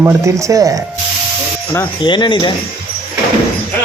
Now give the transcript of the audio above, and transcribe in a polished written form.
ಮಾಡಿ ತಿಳಿಸಿ. ಅಣ್ಣ, ಏನೇನಿದೆ?